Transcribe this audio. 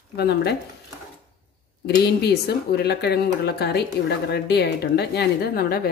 അപ്പോൾ നമ്മുടെ ഗ്രീൻ പീസും ഉരുളക്കിഴങ്ങും കൂടെയുള്ള കറി ഇവിടെ റെഡി ആയിട്ടുണ്ട്. ഞാനിത് നമ്മുടെ